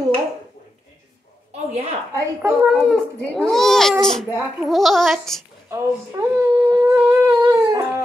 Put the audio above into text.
Oh, yeah. I ate all those potatoes. What? Back. What? Oh.